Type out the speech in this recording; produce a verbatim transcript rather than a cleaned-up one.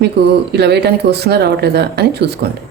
మీకు ఇలా వేయటానికి వస్తుందా రావట్లేదా అని చూసుకోండి.